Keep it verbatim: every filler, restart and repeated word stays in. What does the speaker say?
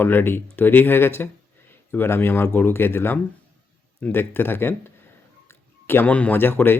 Already তৈরি হয়ে গেছে। এবার আমি আমার গরুকে দিলাম। দেখতে থাকেন কেমন মজা করে।